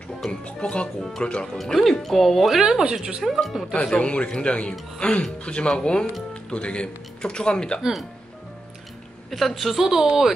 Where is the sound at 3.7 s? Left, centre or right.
Left.